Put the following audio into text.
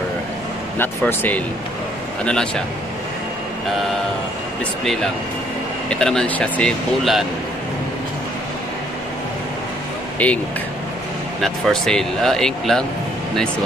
Not for sale. Ano lang siya? Display lang. Ito naman siya si Poland. Ink. Not for sale. Ink lang. Nice one.